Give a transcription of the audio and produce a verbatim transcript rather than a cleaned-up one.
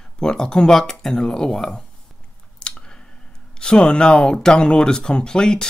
But I'll come back in a little while. So now download is complete.